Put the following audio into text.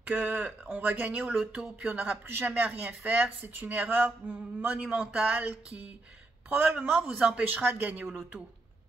qu'on va gagner au loto puis on n'aura plus jamais à rien faire, c'est une erreur monumentale qui probablement vous empêchera de gagner au loto.